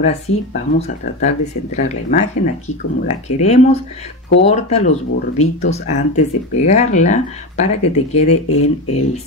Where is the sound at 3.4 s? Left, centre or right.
Centre.